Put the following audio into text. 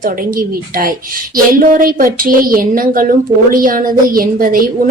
தொடங்கிவிட்டாய். எல்லோரை பற்றிய எண்ணங்களும் போலியானது என்பதை.